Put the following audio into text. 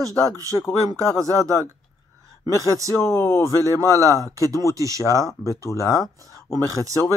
יש דג שקוראים ככה, זה הדג. מחציו ולמעלה כדמות אישה, בתולה, ומחציו.